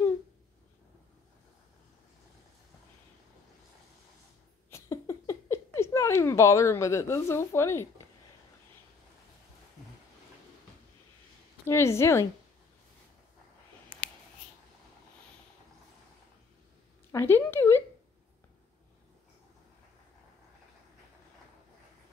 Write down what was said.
He's not even bothering with it. That's so funny. You're silly. I didn't do it.